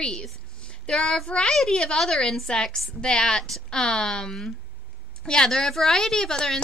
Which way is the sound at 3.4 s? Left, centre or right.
Centre.